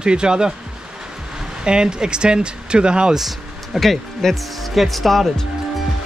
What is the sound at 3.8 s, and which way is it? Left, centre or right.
Speech, centre.